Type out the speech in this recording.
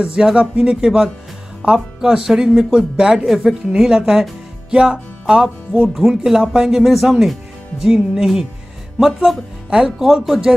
ज़्यादा पीने के बाद आपका शरीर में कोई बैड इफेक्ट नहीं लाता है, क्या आप वो ढूंढ के ला पाएंगे मेरे सामने? जी नहीं। मतलब अल्कोहल को।